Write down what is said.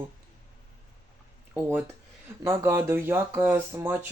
От. Нагадую, як смачно.